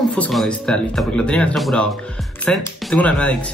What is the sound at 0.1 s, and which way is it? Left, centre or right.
Speech, centre.